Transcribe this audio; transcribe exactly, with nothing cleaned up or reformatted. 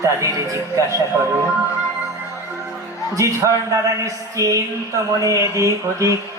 তাদের জিজ্ঞাসা করো যে ঝর্ণারা নিশ্চিন্ত মনে এদিক ওদিক।